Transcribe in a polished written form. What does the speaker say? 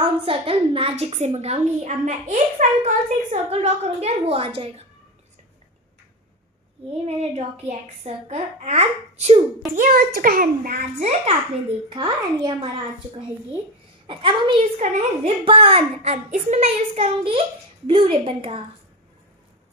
Round circle magic से मंगाऊंगी। अब मैं एक फेविकॉल से एक सर्कल ड्रॉ करूंगी और वो आ जाएगा। ये मैंने ड्रॉ किया एक सर्कल एंड चू। ये हो चुका है मैजिक, आपने देखा। एंड ये हमारा आ चुका है ये। अब हमें यूज करना है रिबन। अब इसमें मैं यूज करूंगी ब्लू रिबन का।